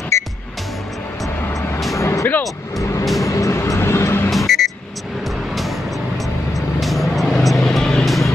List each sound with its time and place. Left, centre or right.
0.1 s music: left
2.0 s vehicle: left
3.2 s music: left
4.3 s a sound: centre
5.5 s vehicle: centre